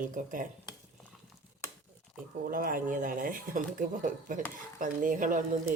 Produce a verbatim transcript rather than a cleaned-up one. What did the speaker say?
ക്കൊക്കെ ഈ പൂള വാങ്ങിയതാണ്. നമുക്ക് പന്നികളൊന്നും.